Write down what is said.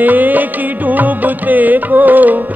की डूबते को।